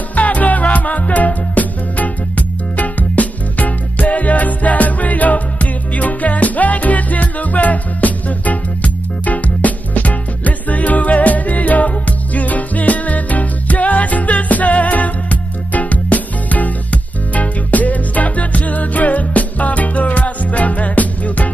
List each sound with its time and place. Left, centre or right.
0.1 s music: left